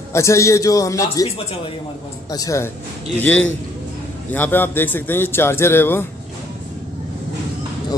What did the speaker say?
अच्छा, ये जो हमने लास्ट पीस बचा हुआ है हमारे पास। अच्छा, ये यहाँ पे आप देख सकते हैं, ये चार्जर है वो।